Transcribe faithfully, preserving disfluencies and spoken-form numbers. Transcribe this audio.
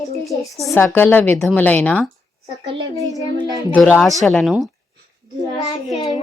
సకల విధములైన సకల విధములైన దురాశలను. దురాశలను.